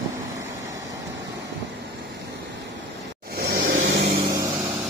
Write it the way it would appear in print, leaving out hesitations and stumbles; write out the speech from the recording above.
(no speech)